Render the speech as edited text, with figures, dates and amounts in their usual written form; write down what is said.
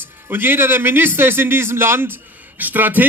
Und jeder, der Minister ist in diesem Land, strategisch.